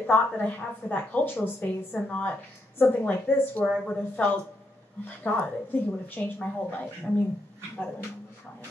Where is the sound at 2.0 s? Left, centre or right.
Left.